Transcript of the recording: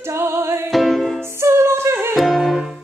Die, slaughter him.